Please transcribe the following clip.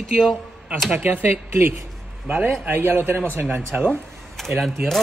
Sitio hasta que hace clic, ¿vale? Ahí ya lo tenemos enganchado. El antirrobo.